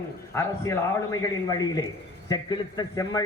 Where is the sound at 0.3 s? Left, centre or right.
Centre.